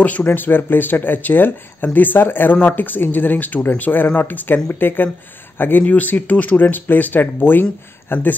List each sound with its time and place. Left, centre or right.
0.0 s speech: left